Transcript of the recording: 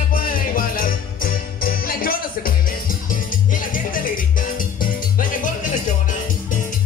Puede igualar. La Chona se mueve y la gente le grita. No hay mejor que la Chona.